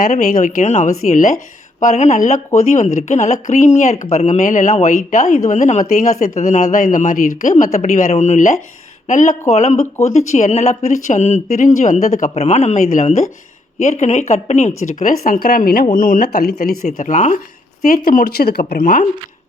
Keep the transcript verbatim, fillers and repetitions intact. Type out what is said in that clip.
நேரம் வேக வைக்கணும்னு அவசியம் இல்லை. பாருங்கள், நல்லா கொதி வந்திருக்கு, நல்லா க்ரீமியாக இருக்குது பாருங்கள், மேலெல்லாம் ஒயிட்டாக. இது வந்து நம்ம தேங்காய் சேர்த்ததுனால தான் இந்த மாதிரி இருக்குது, மற்றபடி வேறு ஒன்றும் இல்லை. நல்லா குழம்பு கொதித்து எண்ணெய்லாம் பிரித்து வந் பிரிஞ்சு வந்ததுக்கப்புறமா நம்ம இதில் வந்து ஏற்கனவே கட் பண்ணி வச்சுருக்கிற சங்கரா மீனை ஒன்று ஒன்றா தள்ளி தள்ளி சேர்த்துடலாம். சேர்த்து முடிச்சதுக்கப்புறமா.